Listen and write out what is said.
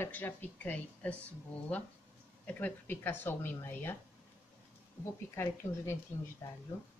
Que já piquei a cebola, acabei por picar só uma e meia. Vou picar aqui uns dentinhos de alho.